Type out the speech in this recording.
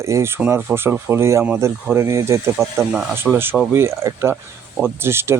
এই সোনার ফসল ফলিয়ে আমাদের ঘরে নিয়ে যেতে পারতাম না। আসলে সবই একটা অদৃষ্টের।